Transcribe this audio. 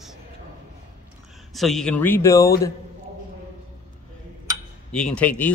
So you can rebuild. You can take these.